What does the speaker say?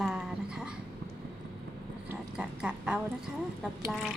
ลานะคะ กะกะเอานะคะน้ำปลา